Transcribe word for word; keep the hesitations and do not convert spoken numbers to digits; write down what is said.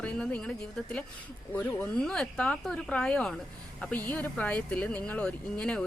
പറയുന്നത് നിങ്ങളുടെ ജീവിതത്തിലെ ഒരു ഒന്നും എത്താത്ത ഒരു പ്രായമാണ്. അപ്പോൾ ഈ ഒരു പ്രായത്തിൽ നിങ്ങൾ ഒരു ഇങ്ങനെ.